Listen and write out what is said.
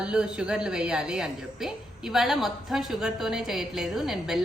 షుగర్లు వేయాలి అని చెప్పి. ఇవాళ మొత్తం షుగర్తోనే చేయట్లేదు, నేను బెల్లం.